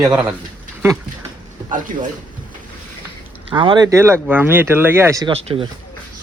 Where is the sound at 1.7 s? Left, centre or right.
Right.